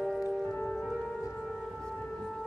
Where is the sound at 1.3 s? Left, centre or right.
Centre.